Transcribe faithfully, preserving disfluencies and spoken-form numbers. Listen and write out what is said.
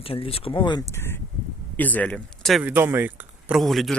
Англійською мовою Ізелі. Це відомий, прогугліть, дуже.